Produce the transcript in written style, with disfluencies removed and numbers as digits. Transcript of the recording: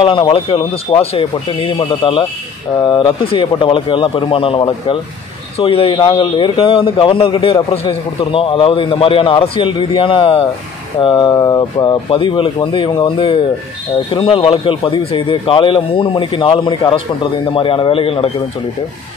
பெரும்பாலான வழக்குகள் வந்து ஸ்குவாஷ் செய்யப்பட்டு நீதிமன்றத்தால் ரத்து செய்யப்பட்ட வழக்குகள் தான் பெரும்பாலான வழக்குகள். ஸோ இதை நாங்கள் ஏற்கனவே வந்து கவர்னர்கிட்டே ரெப்ரசன்டேஷன் கொடுத்துருந்தோம். அதாவது இந்த மாதிரியான அரசியல் ரீதியான பதிவுகளுக்கு வந்து இவங்க வந்து கிரிமினல் வழக்குகள் பதிவு செய்து காலையில் 3 மணிக்கு 4 மணிக்கு அரெஸ்ட் பண்ணுறது, இந்த மாதிரியான வேலைகள் நடக்குதுன்னு சொல்லிட்டு.